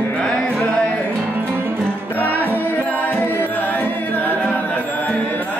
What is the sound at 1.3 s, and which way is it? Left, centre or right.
Music, right.